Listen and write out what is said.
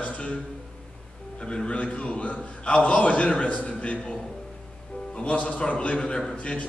Two have been really cool. I was always interested in people, but once I started believing in their potential,